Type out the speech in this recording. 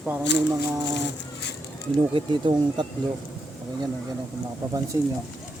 Parang may mga inukit ditong tatlo. Ganyan, ganyan, kung mapapansin nyo.